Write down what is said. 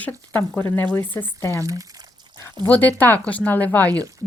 Там кореневої системи. Води також наливаю.